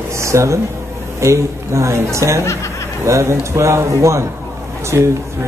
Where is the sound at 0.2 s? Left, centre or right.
Right.